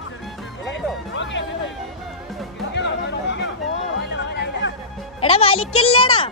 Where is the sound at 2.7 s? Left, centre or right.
Left.